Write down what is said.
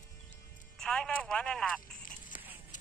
Timer 1 elapsed.